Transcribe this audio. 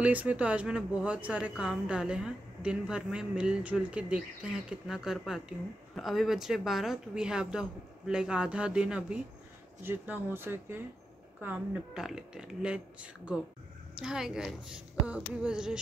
इसमें तो आज मैंने बहुत सारे काम डाले हैं, दिन भर में मिलजुल के देखते हैं कितना कर पाती हूँ। अभी बज रहे 12, तो we have the like आधा दिन अभी, जितना हो सके काम निपटा लेते हैं। Let's go. Hi guys, अभी बज रहे।